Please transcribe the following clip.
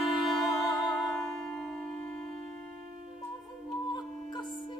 Ma voix cassée.